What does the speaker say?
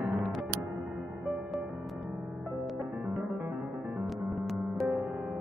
(no speech)